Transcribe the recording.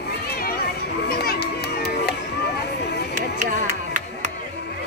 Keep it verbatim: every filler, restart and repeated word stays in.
Good job.